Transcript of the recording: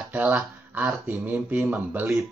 Adalah arti mimpi membeli.